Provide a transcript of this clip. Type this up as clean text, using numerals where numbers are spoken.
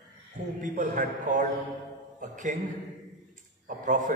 Who people had called a king, a prophet.